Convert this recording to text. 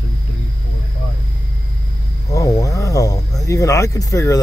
2, 3, 4, 5. Oh, wow. Even I could figure that.